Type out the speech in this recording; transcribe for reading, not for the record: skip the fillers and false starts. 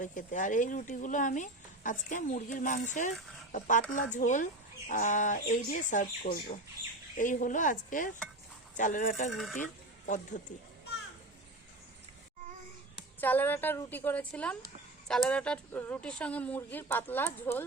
খেতে। আর এই রুটিগুলো আমি আজকে মুরগির মাংসের পাতলা ঝোল এই দিয়ে সার্ভ করব। এই হলো আজকের চালের আটার রুটির পদ্ধতি। চালের আটার রুটি করেছিলাম, চালের আটার রুটির সঙ্গে মুরগির পাতলা ঝোল।